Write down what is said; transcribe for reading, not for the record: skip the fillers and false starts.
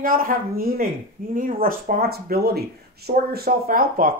You gotta have meaning. You need responsibility. Sort yourself out, Buck.